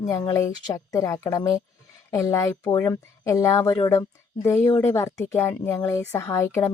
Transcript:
ഞങ്ങളെ ശക്തരാക്കണമേ. എല്ലായ്പ്പോഴും എല്ലാവരോടും ദയോടെ വർത്തിക്കാൻ ഞങ്ങളെ സഹായിക്കണമേ.